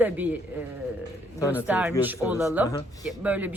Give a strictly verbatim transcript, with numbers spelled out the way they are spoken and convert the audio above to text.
Bir e, göstermiş gösteririz. olalım. Hı hı. Böyle bir